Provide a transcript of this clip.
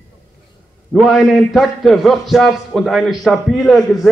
Nur eine intakte Wirtschaft und eine stabile